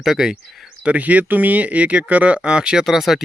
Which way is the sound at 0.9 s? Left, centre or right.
Right.